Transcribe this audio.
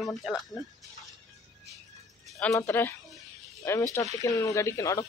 ᱵᱚᱱ ᱪᱟᱞᱟᱜ ᱠᱟᱱᱟ᱾ ᱟᱨ ᱱᱚᱛᱮ ᱨᱮ ᱢᱤᱥᱴᱟᱨ ᱛᱟᱹᱠᱤᱱ ᱜᱟᱹᱰᱤ ᱠᱤᱱ ᱚᱰᱚᱠ᱾